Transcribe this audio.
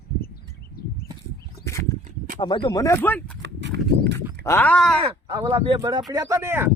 આ માજો મને જ હોય. હા, આ ઓલા બે બડા પડ્યા હતા ને.